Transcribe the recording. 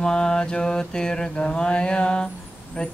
Ma Jyotirgamaya.